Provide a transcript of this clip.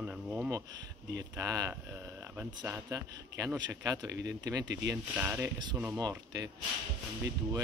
E un uomo di età avanzata, che hanno cercato evidentemente di entrare e sono morte ambedue.